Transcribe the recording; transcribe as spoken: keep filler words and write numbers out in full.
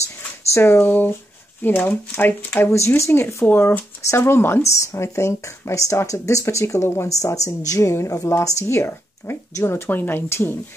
So, you know, I, I was using it for several months. I think I started, this particular one starts in June of last year, right? June of twenty nineteen.